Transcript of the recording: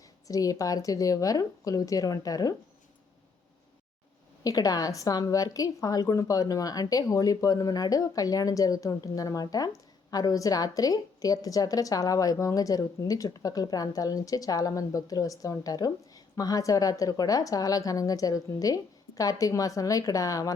శ్రీ పార్వతీదేవి వారు కొలువు తీరు ఉంటారు. ఇక్కడ స్వామివారికి ఫాల్గుణ పౌర్ణిమ అంటే హోలీ పౌర్ణిమ నాడు కళ్యాణం జరుగుతూ ఉంటుందన్నమాట. ఆ రోజు రాత్రి తీర్థజాతర చాలా వైభవంగా జరుగుతుంది. చుట్టుపక్కల ప్రాంతాల నుంచి చాలామంది భక్తులు వస్తూ ఉంటారు. మహాశివరాత్రి కూడా చాలా ఘనంగా జరుగుతుంది. కార్తీక మాసంలో ఇక్కడ.